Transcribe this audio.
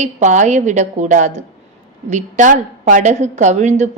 பாய விடக்கூடாது. விட்டால் படகு கவிழ்ந்து.